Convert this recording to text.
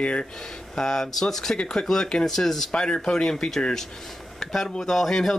Here. So let's take a quick look, and it says Spiderpodium features. Compatible with all handheld